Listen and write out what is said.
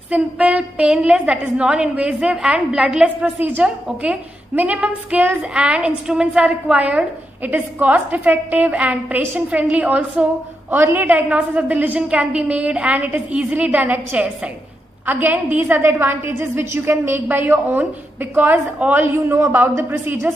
Simple, painless, that is non-invasive and bloodless procedure. Okay, minimum skills and instruments are required. It is cost effective and patient friendly also. Early diagnosis of the lesion can be made and it is easily done at chairside. Again, these are the advantages which you can make by your own because all you know about the procedure.